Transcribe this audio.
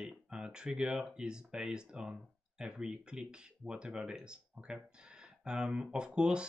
Trigger is based on every click, whatever it is. Okay. Of course,